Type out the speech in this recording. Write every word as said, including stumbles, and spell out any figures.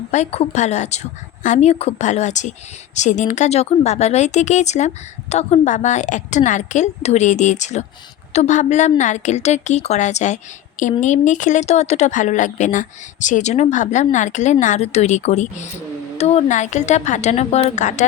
সবাই খুব ভালো আছো, আমিও খুব ভালো আছি। সেদিনকার যখন বাবার বাড়িতে গিয়েছিলাম তখন বাবা একটা নারকেল ধরিয়ে দিয়েছিল। তো ভাবলাম নারকেলটার কী করা যায়, এমনি এমনি খেলে তো অতটা ভালো লাগবে না, সেই জন্য ভাবলাম নারকেলের নাড়ু তৈরি করি। তো নারকেলটা ফাটানোর পর কাটার।